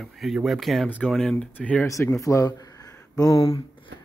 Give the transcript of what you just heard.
Here your webcam is going into here, SignalFlow, boom.